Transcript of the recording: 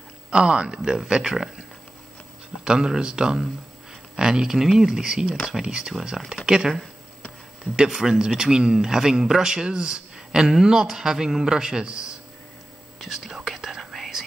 And the veteran. So the thunder is done. And you can immediately see, that's why these two are together, the difference between having brushes and not having brushes. Just look at that amazing.